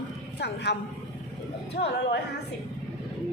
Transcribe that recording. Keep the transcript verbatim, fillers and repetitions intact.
สั่งทำช่อละร้อยห้าสิบ